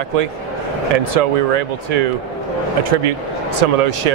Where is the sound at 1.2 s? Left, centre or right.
Right.